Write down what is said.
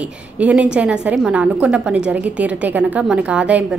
ఇక నుంచైనా సరే మనం అనుకున్న పని జరిగి తీరితే కనుక మనకు ఆదాయం.